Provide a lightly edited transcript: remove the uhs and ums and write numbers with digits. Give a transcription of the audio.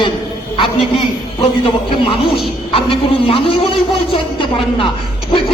আপনি কি প্রকৃতপক্ষে মানুষ? আপনি কোনো মানুষ বলেই পরিচয় দিতে পারেন না।